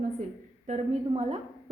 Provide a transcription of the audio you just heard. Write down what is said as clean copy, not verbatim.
नसेल तर मी तुम्हाला.